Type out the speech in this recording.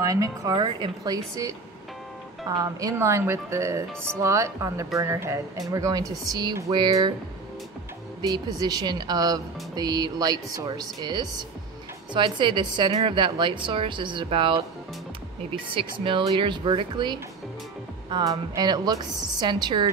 Alignment card and place it in line with the slot on the burner head, and we're going to see where the position of the light source is. So I'd say the center of that light source is about maybe 6 milliliters vertically, and it looks centered.